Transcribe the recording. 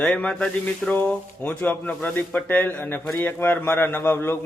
જય માતાજી મિત્રો, હું છું આપનો પ્રદીપ પટેલ અને ફરી એકવાર મારા નવા વ્લોગ.